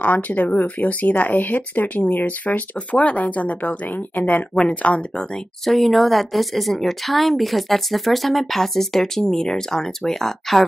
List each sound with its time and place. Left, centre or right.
0.0 s speech: left
4.8 s speech: left
5.7 s speech: centre